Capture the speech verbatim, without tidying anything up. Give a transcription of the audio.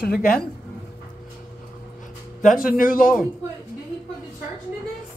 It again? That's a new load. Did he put, did he put detergent in this?